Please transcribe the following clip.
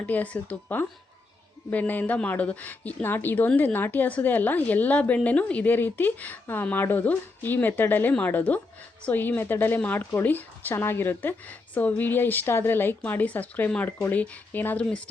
ನಾಟಿ ಹಸು ತುಪ್ಪ ಬೆಣ್ಣೆಯಿಂದ ಮಾಡೋದು. ಇದೊಂದೇ ನಾಟಿ ಹಸುದೇ ಅಲ್ಲ, ಎಲ್ಲ ಬೆಣ್ಣೆನೂ ಇದೇ ರೀತಿ ಮಾಡೋದು, ಈ ಮೆಥಡಲ್ಲೇ ಮಾಡೋದು. ಸೊ ಈ ಮೆಥಡಲ್ಲೇ ಮಾಡ್ಕೊಳ್ಳಿ, ಚೆನ್ನಾಗಿರುತ್ತೆ. ಸೊ ವಿಡಿಯೋ ಇಷ್ಟ ಆದರೆ ಲೈಕ್ ಮಾಡಿ, ಸಬ್ಸ್ಕ್ರೈಬ್ ಮಾಡ್ಕೊಳ್ಳಿ. ಏನಾದರೂ ಮಿಸ್ಟೇಕ್.